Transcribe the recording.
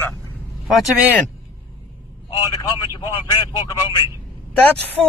What do you mean? All the comments you put on Facebook about me. That's